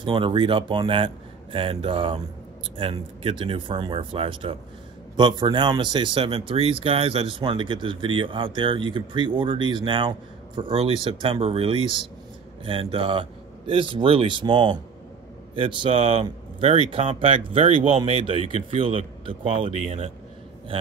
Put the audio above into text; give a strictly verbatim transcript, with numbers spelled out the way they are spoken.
You want to read up on that and um, and get the new firmware flashed up. But for now, I'm gonna say seven threes, guys. I just wanted to get this video out there. You can pre-order these now for early September release. And uh, it's really small. It's um, very compact, very well made though. You can feel the, the quality in it.